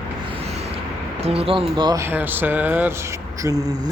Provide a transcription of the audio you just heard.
Buradan da hər səhər gün.